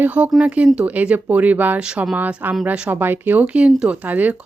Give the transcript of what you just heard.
হোক না কিন্তু এই যে পরিবার, সমাজ, আমরা সবাই কেউ কিন্তু তাদের।